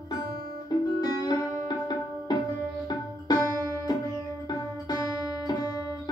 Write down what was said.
(no speech)